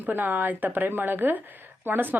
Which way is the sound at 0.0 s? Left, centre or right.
Right.